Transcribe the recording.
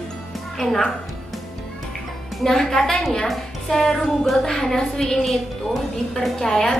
Enak. Nah, katanya serum Gold Hanasui ini tuh dipercaya